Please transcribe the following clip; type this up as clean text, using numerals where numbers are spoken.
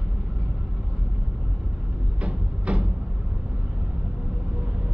(no speech)